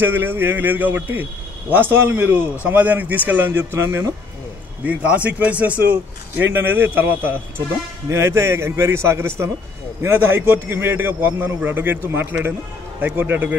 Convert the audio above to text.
లేదు, ఏమీ లేదు. కాబట్టి వాస్తవాలను మీరు సమాజానికి తీసుకెళ్ళాలని చెప్తున్నాను నేను. దీని కాన్సిక్వెన్సెస్ ఏంటనేది తర్వాత చూద్దాం. నేనైతే ఎంక్వైరీకి సహకరిస్తాను. నేనైతే హైకోర్టుకి ఇమీడియట్గా పోతున్నాను. ఇప్పుడు అడ్వకేట్తో మాట్లాడాను, high court advocate.